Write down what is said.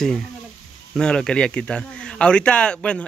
Sí, no lo quería quitar. Ahorita, bueno,